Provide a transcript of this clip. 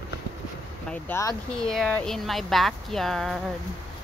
My dog here in my backyard.